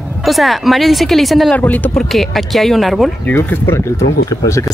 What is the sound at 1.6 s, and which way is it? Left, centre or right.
Speech, left.